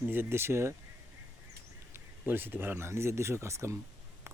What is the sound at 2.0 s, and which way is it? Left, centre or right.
Speech, right.